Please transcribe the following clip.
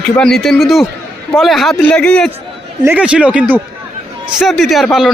Keeper নিতেন কিন্তু বলে হাত লেগেছিল, কিন্তু সেভ দিতে আর পারলো।